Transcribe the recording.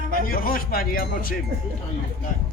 No chodź pani, ja potrzymam. Tak.